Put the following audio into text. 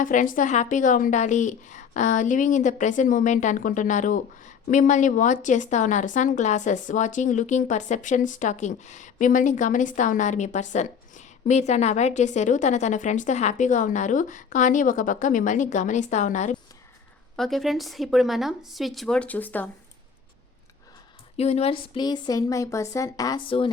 ఫ్రెండ్స్తో హ్యాపీగా ఉండాలి, living in the present moment అనుకుంటున్నారు. మిమ్మల్ని వాచ్ చేస్తూ ఉన్నారు. Sun glasses, watching, looking, perception, stalking. మిమ్మల్ని గమనిస్తూ ఉన్నారు మీ పర్సన్. మీరు తను అవాయిడ్ చేశారు, తన తన ఫ్రెండ్స్తో హ్యాపీగా ఉన్నారు, కానీ ఒక పక్క మిమ్మల్ని గమనిస్తూ ఉన్నారు. ఓకే ఫ్రెండ్స్, ఇప్పుడు మనం స్విచ్ బోర్డ్ చూస్తాం. Universe, please send my person as soon.